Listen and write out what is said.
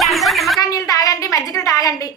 అందరూ నిమ్మకాయ నీళ్ళు తాగండి, మజ్జిగలు తాగండి.